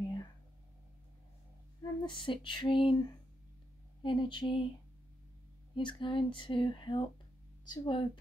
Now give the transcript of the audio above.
And the citrine energy is going to help to open.